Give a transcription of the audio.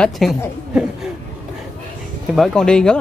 Hết. Thì bởi con đi rất.